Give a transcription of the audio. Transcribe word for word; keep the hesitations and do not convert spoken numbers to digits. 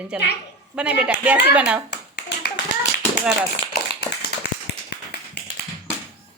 ચલો, બનાય બેટા, બેસી બનાવ. સરસ.